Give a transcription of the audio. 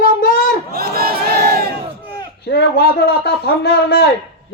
आमदार, हे वादळ आता थांबणार नाही.